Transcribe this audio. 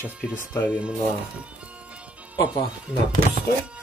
Сейчас переставим на... Опа, на пустой.